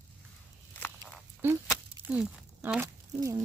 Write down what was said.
เอา อิหยัง